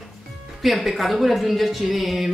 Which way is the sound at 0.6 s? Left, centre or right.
Centre.